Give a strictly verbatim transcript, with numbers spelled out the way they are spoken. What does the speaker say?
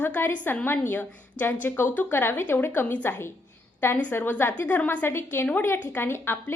सहकारी सन्माननीय, ज्यांचे कौतुक करावे तेवढे कमीच आहे. त्यांनी सर्व जाती धर्मासाठी केनवड या ठिकाणी आपले.